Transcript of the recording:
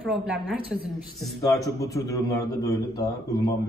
Problemler çözülmüştür. Siz daha çok bu tür durumlarda böyle daha ılıman.